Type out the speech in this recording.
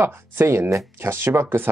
1000円ね、キャッシュバックさ